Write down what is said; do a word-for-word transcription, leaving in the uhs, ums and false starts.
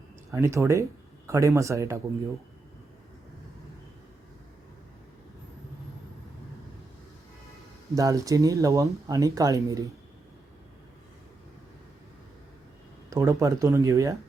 आणि थोडे खडे मसाले टाकून घेऊ. दालचिनी, लवंग आणि काळी मिरी थोडं परतून घेऊया.